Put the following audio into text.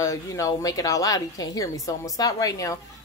You know, make it all out. You can't hear me. So I'm gonna stop right now.